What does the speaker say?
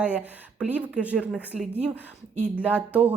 Плівки, жирних слідів і для того,